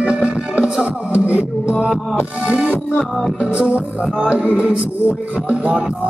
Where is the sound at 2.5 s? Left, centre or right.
Right.